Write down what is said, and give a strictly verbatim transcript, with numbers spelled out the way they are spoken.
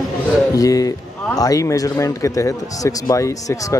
ये आई मेजरमेंट के तहत six by six का।